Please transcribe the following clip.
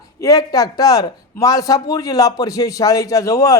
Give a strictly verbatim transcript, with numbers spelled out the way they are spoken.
एक ट्रॅक्टर माळसापूर जिल्हा परिषद शाळेच्या जवळ.